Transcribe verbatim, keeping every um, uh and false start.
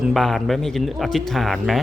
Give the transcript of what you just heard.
นบานไว้ไหมกินอธิษฐานไหม?